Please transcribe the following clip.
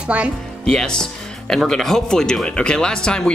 One. Yes, and we're gonna hopefully do it. Okay, last time we